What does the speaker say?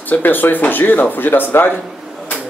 Você pensou em fugir, não? Fugir da cidade?